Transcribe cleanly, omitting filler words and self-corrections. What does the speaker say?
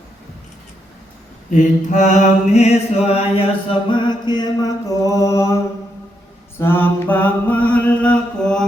Idaṃ me so āyasmā Khemako sabbamahallako